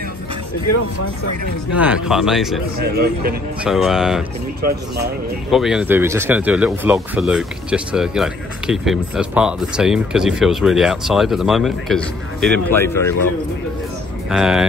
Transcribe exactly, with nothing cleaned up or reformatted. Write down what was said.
If you don't find something, it's Yeah, quite amazing. Hello, can So uh, can you try tomorrow? What we're going to do is just going to do a little vlog for Luke, just to, you know, keep him as part of the team, because he feels really outside at the moment because he didn't play very well. And